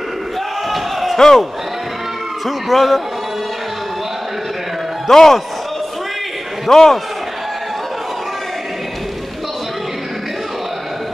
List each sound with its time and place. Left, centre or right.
0.7 s slam: centre
1.1 s speech: centre
2.4 s speech: centre
5.1 s speech: centre
6.7 s a man's voice: centre